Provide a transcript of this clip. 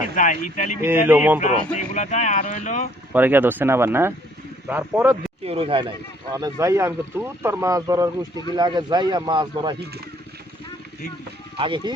যায় ইতালি, এই হলো মন্ত্র। এগুলা যায় আর হইলো। পরে গিয়ে ধরছেন আবার না? তারপরে কেউ খায় নাই। মানে যাই আমি তুই তোর মাছ ধরার গোষ্ঠী গেলে আগে যাইয়া মাছ ধরা শিখ আগে।